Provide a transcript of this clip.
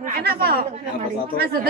Enak kok. Mas.